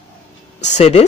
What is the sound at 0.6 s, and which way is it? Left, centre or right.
Speech, left.